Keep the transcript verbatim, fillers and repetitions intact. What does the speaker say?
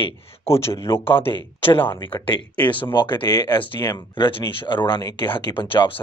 کجھ لوکاں دے چالان وی کٹے۔ اس موقعے تے S D M Rajneesh Arora نے کہیا کہ پنجاب۔